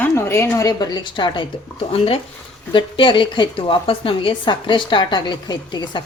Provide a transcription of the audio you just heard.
ನೊರೆ ನೊರೆ ಬರ್ಲಿಕ್ಕೆ ಸ್ಟಾರ್ಟ್ ಆಯಿತು. ಅಂದರೆ ಗಟ್ಟಿ ಆಗ್ಲಿಕ್ಕೆ ಆಯಿತು. ವಾಪಸ್ ನಮಗೆ ಸಕ್ಕರೆ ಸ್ಟಾರ್ಟ್ ಆಗ್ಲಿಕ್ಕೆ ಆಯ್ತು. ಈಗ.